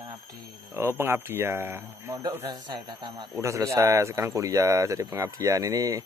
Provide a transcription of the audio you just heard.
Pengabdi. Oh, pengabdian. Mondok udah selesai, udah tamat. Udah selesai, sekarang kuliah jadi pengabdian. Ini.